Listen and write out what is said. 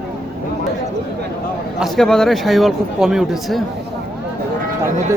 আজকে বাজারে শাহিওয়াল খুব কমই উঠেছে, তার মধ্যে।